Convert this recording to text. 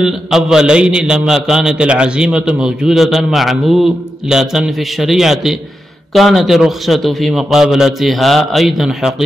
الأولين لما كانت العزيمة موجودة معمولة في الشريعة كانت الرخصة في مقابلتها أيضا.